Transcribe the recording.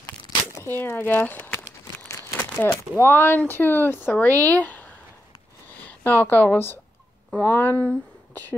Here, I guess. It 1, 2, 3. Now it goes 1, 2.